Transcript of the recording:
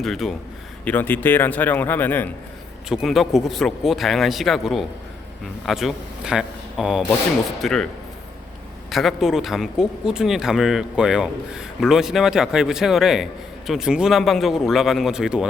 들도 이런 디테일한 촬영을 하면은 조금 더 고급스럽고 다양한 시각으로 아주 멋진 모습들을 다각도로 담고 꾸준히 담을 거예요. 물론 시네마틱 아카이브 채널에 좀 중구난방적으로 올라가는 건 저희도